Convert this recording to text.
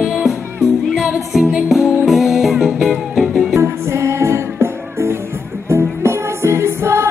Nawet ciemne chmury.